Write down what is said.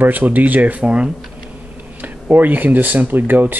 VirtualDJ forum, or you can just simply go